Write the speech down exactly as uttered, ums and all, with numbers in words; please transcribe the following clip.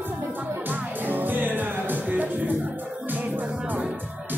And I look at you.